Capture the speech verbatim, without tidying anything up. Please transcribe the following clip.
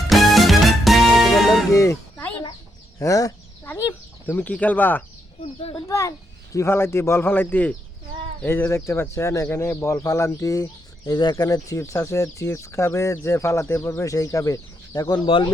তোমার নাম কি? হ্যাঁ, তুমি কি খেলবা? ফুটবল। কি ফালাইতি? বল ফালাইতি? এই যে দেখতে পাচ্ছেন এখানে বল ফালান্তি। এই যে এখানে চিপস আছে, চিপস খাবে, যে ফালাতে পারবে সেই খাবে। এখন বল।